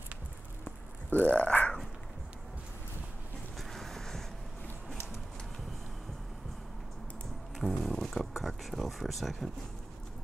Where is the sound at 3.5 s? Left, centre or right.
Centre.